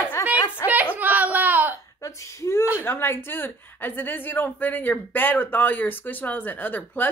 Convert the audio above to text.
Big Squishmallow. That's huge. I'm like, dude, as it is, you don't fit in your bed with all your Squishmallows and other plush.